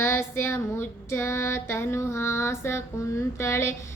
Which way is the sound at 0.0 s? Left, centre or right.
Left.